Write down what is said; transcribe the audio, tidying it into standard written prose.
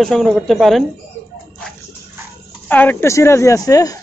সংগ্রহ করতে পারেন। আর একটা সিরাজি আছে।